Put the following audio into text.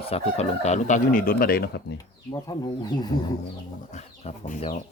สาธุครับหลวงตาหลวงตาอยู่นี่โดนมาได้เนาะครับนี่ บ่ท่านหู ครับผมเดี๋ยว